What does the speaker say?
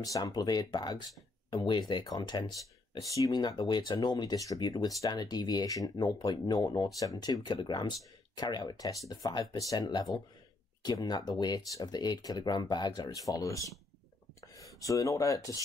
Sample of 8 bags and weigh their contents, assuming that the weights are normally distributed with standard deviation 0.0072 kilograms, carry out a test at the 5% level, given that the weights of the 8 kilogram bags are as follows. So in order to